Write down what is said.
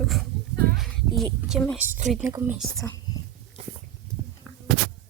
I idziemy jeszcze do jednego miejsca.